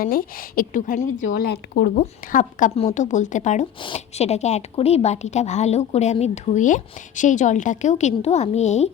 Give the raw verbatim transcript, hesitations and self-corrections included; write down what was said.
একটুখানি জল অ্যাড করব, হাফ কাপ মতো বলতে পারো। সেটাকে অ্যাড করে বাটিটা ভালো করে আমি ধুয়ে সেই জলটাকেও কিন্তু আমি এই।